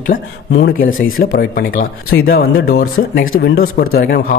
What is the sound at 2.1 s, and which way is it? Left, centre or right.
A man's voice, left.